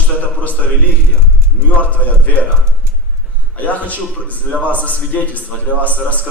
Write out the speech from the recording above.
Что это просто религия, мертвая вера. А я хочу для вас засвидетельствовать, для вас рассказать.